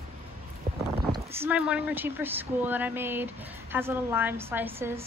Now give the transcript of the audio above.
This is my morning routine for school that I made. Has little lime slices.